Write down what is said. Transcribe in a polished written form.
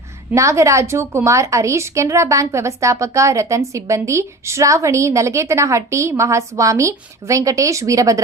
Nagaraju, Kumar, Harish, Canara bank ವ್ಯವಸ್ಥಾಪಕ ರತನ್, ಸಿಬ್ಬಂದಿ ಶ್ರಾವಣಿ, ನಲಗೇತನಹಟ್ಟಿ ಮಹಾಸ್ವಾಮಿ, ವೆಂಕಟೇಶ್, ವೀರಭದ್ರ.